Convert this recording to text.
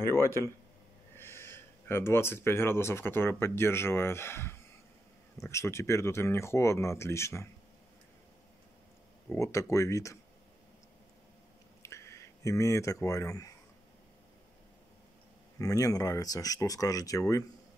Нагреватель 25 градусов, который поддерживает. Так что теперь тут им не холодно, отлично. Вот такой вид имеет аквариум. Мне нравится. Что скажете вы?